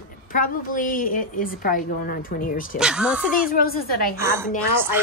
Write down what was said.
Probably it is probably going on 20 years too. Most of these roses that I have now, I